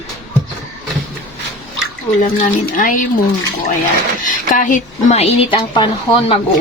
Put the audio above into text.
Ulam namin ay munggo. Ayan. Kahit mainit ang panahon, mag